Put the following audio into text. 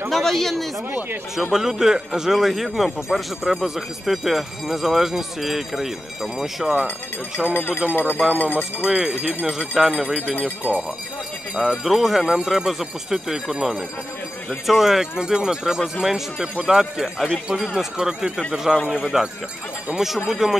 На военный сбор. Щоб люди жили гідно, по-перше, треба захистити незалежність цієї країни. Тому що якщо ми будемо рабами Москви, гідне життя не вийде ні в кого. Друге, нам треба запустити економіку. Для цього, як не дивно, треба зменшити податки, а відповідно скоротити державні видатки. Тому що будемо